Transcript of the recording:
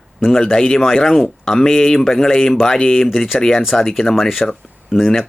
നിങ്ങൾ ധൈര്യമായി ഇറങ്ങൂ. അമ്മയെയും പെങ്ങളെയും ഭാര്യയെയും തിരിച്ചറിയാൻ സാധിക്കുന്ന മനുഷ്യർ.